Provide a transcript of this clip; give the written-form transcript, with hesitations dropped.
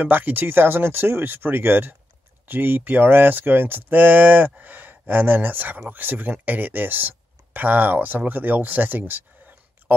Back in 2002, which is pretty good. GPRS, go into there, and then let's have a look, see if we can edit this. Power. Let's have a look at the old settings.